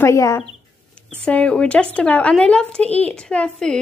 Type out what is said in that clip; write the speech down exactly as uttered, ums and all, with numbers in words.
But yeah, so we're just about, and they love to eat their food.